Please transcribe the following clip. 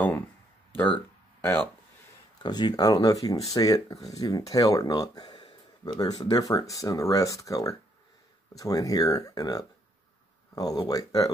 Dirt out. Because I don't know if you can see it, because you can tell or not, but there's a difference in the rust color between here and up all the way. That